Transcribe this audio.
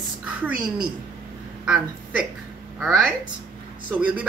It's creamy and thick. All right, so we'll be